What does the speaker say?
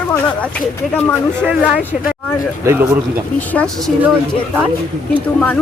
বলার আছে, যেটা মানুষের রায় সেটা আমার বিশ্বাস ছিল জেতার, কিন্তু মানুষ।